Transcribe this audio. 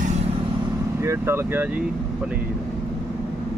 ये डल गया जी पनीर।